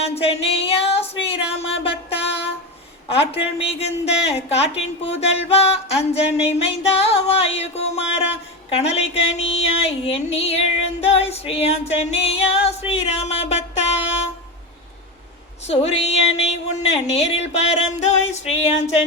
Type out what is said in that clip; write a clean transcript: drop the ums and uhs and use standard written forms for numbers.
ஆஞ்சநேயா ஸ்ரீராம பக்தா. ஆற்றல் மிகுந்த காற்றின் புதல்வா அஞ்சனை மைந்தா வாயுகுமாரா. கனலை கனியாய் எண்ணி எழுந்தோய் ஸ்ரீ ஆஞ்சநேயா ஸ்ரீராம பக்தா. சூரியனை உண்ண நேரில் பறந்தோய் ஸ்ரீ.